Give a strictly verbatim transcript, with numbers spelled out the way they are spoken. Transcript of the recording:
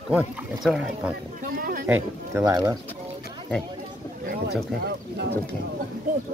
Come on. It's all right, Pumpkin. Hey, Delilah. Hey, it's okay. It's okay.